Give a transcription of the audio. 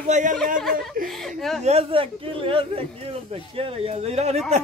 Ya le hace, y hace aquí, le hace aquí, donde quiera, ya se irá ahorita.